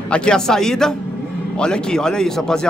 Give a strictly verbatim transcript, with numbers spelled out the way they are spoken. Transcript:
Aqui é a saída. Olha aqui, olha isso, rapaziada.